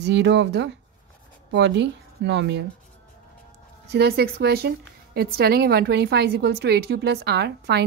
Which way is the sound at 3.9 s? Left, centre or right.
Right.